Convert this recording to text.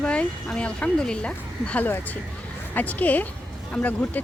ভাই, আমি আলহামদুলিল্লাহ ভালো আছি। আজকে আমরা ঘুরতে